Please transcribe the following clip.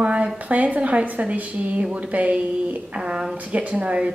My plans and hopes for this year would be to get to know